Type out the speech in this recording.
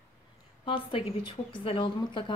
Pasta gibi çok güzel oldu. Mutlaka.